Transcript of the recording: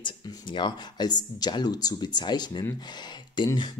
ja, als Giallo zu bezeichnen, denn